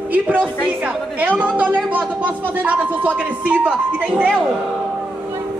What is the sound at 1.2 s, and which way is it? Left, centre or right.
A woman's voice, centre.